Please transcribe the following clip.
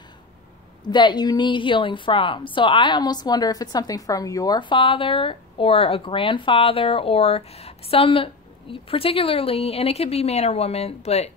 that you need healing from. So I almost wonder if it's something from your father or a grandfather or some particularly, and it could be man or woman, but